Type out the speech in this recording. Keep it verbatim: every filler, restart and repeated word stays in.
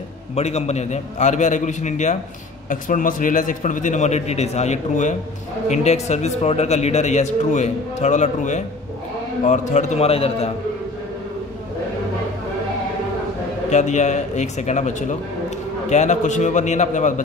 बड़ी कंपनी होती है। R B I regulation India export must realise export within one eighty days, हाँ ये ट्रू है। इंडिया एक सर्विस प्रोवाइडर का लीडर है, यस ट्रू है, थर्ड वाला ट्रू है। और थर्ड तुम्हारा इधर था, क्या दिया है, एक सेकंड है बच्चे लोग, क्या है ना क्वेश्चन पेपर नहीं है ना अपने पास।